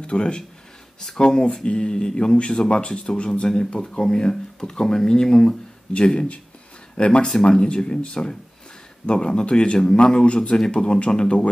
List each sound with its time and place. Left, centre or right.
0.0 s speech: left
10.2 s speech: left